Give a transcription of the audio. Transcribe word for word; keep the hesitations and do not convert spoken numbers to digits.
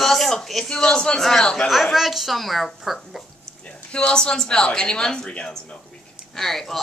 Else, Milk, it's who else wants milk? I By the way. read somewhere per, Yeah. Who else wants milk? I probably drink about Anyone? Three gallons of milk a week. All right, well.